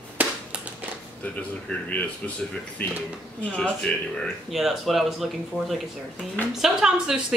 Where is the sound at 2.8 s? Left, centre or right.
Left.